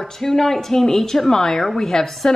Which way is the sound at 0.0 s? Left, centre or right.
Centre.